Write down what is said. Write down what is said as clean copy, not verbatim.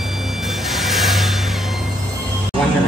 Quanh.